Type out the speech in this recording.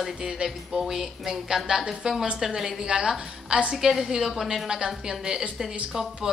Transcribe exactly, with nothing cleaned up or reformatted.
De David Bowie, me encanta, The Fame Monster de Lady Gaga, así que he decidido poner una canción de este disco. Por